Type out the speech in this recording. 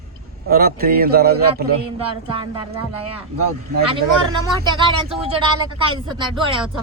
रात्री इंदारा आपलं. रात्री इंदारचा अंधार झाला या. जाऊ दे, नाही तर आणि मोरण मोठ्या गाड्यांचं उजेड आलं का काय दिसत नाही डोळ्यावर.